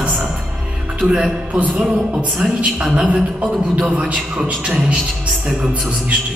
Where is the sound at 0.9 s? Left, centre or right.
Right.